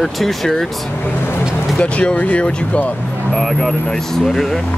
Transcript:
Two shirts. Dutchy over here, what'd you cop? I got a nice sweater there.